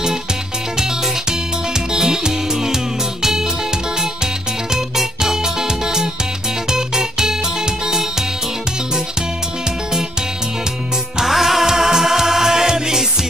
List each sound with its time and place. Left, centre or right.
1.9 s music: centre
4.7 s music: centre
11.2 s music: centre